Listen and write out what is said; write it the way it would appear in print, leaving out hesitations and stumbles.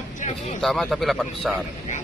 Divisi utama tapi 8 besar.